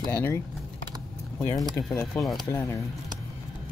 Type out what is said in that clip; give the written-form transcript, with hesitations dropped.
Flannery. We are looking for that full art Flannery.